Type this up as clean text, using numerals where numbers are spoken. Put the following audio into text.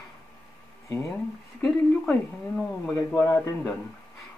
Eh, sigarilyo ka eh. Anong magagawa natin doon?